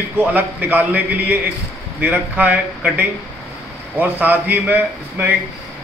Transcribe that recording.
को अलग निकालने के लिए एक दे रखा है कटिंग, और साथ ही में इसमें एक।